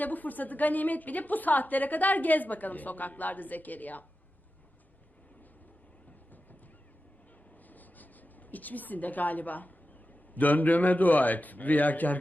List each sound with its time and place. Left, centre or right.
0.0 s a woman's voice: left
7.7 s writing: left
10.3 s a woman's voice: left